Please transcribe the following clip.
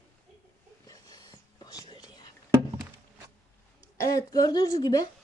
Boş ver ya. Evet, gördüğünüz gibi.